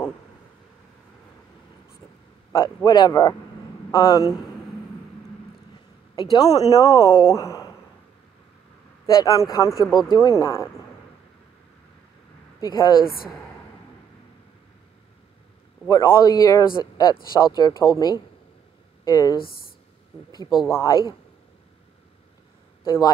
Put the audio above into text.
But whatever. I don't know that I'm comfortable doing that, because what all the years at the shelter have told me is people lie. They lie.